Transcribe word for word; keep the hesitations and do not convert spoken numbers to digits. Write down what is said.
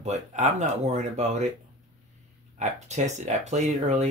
But I'm not worrying about it. I tested, I played it early.